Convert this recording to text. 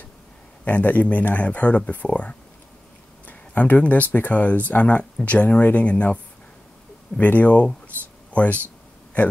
and that you may not have heard of before. I'm doing this because I'm not generating enough videos, or at